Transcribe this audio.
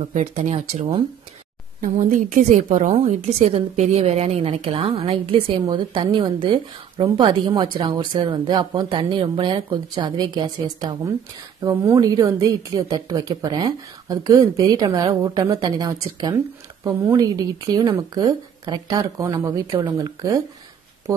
இப்போ எடுத்து தனியாக வச்சுருவோம். நம்ம வந்து இட்லி செய்ய போகிறோம். இட்லி செய்யறது வந்து பெரிய வேலையாக நீங்கள் நினைக்கலாம். ஆனால் இட்லி செய்யும் போது தண்ணி வந்து ரொம்ப அதிகமாக வச்சுருவாங்க ஒரு சிலர் வந்து. அப்போ தண்ணி ரொம்ப நேரம் கொதிச்சு அதுவே கேஸ் வேஸ்ட் ஆகும். நம்ம 3 ஈடு வந்து இட்லியை தட்டு வைக்க போகிறேன். அதுக்கு பெரிய டம்ளரால் ஒரு டம்ளர் தண்ணி தான் வச்சுருக்கேன். இப்போ 3 ஈடு இட்லியும் நமக்கு கரெக்டாக இருக்கும் நம்ம வீட்டில் உள்ளவங்களுக்கு.